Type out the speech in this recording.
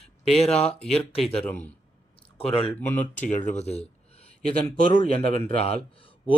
பேரா இயற்கை தரும். குறள் 370. இதன் பொருள் என்னவென்றால்,